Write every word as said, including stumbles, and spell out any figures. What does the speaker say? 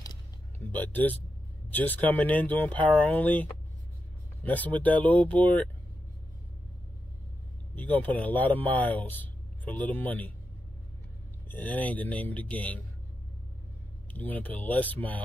But just, just coming in doing power only, messing with that load board, you're gonna put in a lot of miles for little money. And that ain't the name of the game. You wanna put less miles.